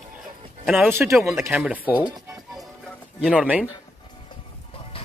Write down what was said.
And I also don't want the camera to fall. You know what I mean?